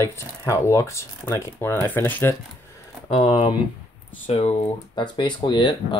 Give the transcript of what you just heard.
Liked how it looked when I finished it. So that's basically it.